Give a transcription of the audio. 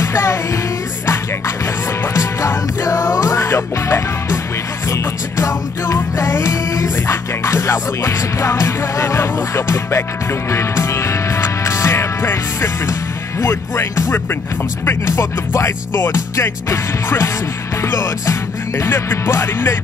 Face. So what you gon' do? Double back and do it again. So what you gon' do, face? Play the game till I win. So what you gon' do? Then I go double back and do it again. Champagne sipping, wood grain gripping. I'm spitting for the vice lords, gangsters and Crips and Bloods, and everybody.